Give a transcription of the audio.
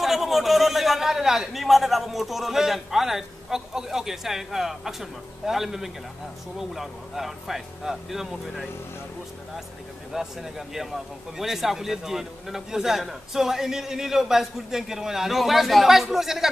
Moto be moo tooroo la jaŋ. Niŋ i maŋ a dadaa, a be moo tooroo la jaŋ. All right. Okay, okay, saayiŋ, Action Man. Ali be meŋ ke la, sooma wulaaroo, around 5. Dina moto na, na Rose na taa Senegambia. Taa Senegambia maafaŋ. Wala sa ko le die, nana ko nana. Sooma, i niŋ lo bicycle denke wona. No, bicycle Senegambia.